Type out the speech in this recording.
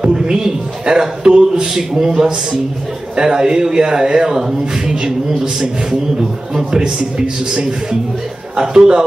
Por mim, era todo segundo assim. Era eu e era ela num fim de mundo sem fundo, num precipício sem fim. A toda